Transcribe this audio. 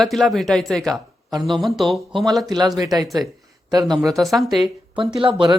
तिला भेटायचंय का? अर्णव म्हणतो, हो, मला तिलाच भेटायचंय. तर नम्रता सांगते, पण तिला बरं.